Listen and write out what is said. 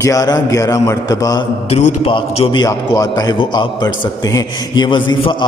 11-11 मरतबा दुरूद पाक जो भी आपको आता है वो आप पढ़ सकते हैं। ये वजीफ़ा।